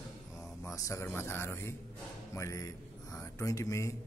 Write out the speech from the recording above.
म सगरमाथा आरोही। मैले 20 मे।